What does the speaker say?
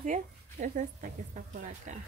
Es esta que está por acá.